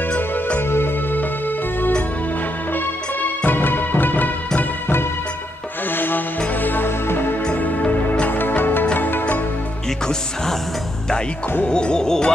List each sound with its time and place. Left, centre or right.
0.6 s music: left
2.7 s music: left
7.8 s music: left
11.6 s music: centre